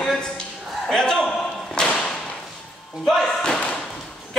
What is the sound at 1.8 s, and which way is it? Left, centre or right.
Whip, centre.